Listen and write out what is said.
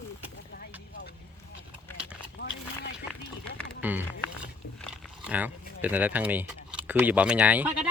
เอาเป็นอะไรทางนี้ คืออยู่บ่แม่ใหญ่ ข้อยก็ได